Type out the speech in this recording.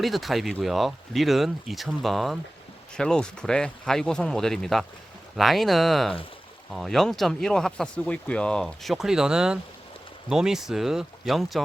Solid 타입이고요. 릴은 2000번 shallow spool의 하이고속 모델입니다. 라인은 0.15 합사 쓰고 있고요. Shock leader는 노미스 0.